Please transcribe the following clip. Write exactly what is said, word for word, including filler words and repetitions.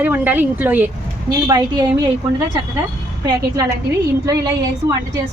ఉండాలి ఇంట్లోయే. నేను బయట ఏమీ వేయకుండా చక్కగా ప్యాకెట్లు అలాంటివి ఇంట్లో ఇలా వేసి వంట చేసుకు.